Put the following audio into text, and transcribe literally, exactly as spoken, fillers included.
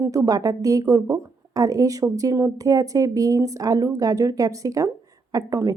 কিন্তু বাটার দিয়েই করব। আর এই সবজির মধ্যে আছে বিনস, আলু, গাজর, ক্যাপসিকাম আর টমেটো।